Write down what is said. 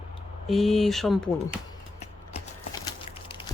І шампунь.